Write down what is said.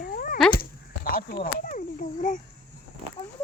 ஆ? நாட்டு உரம்.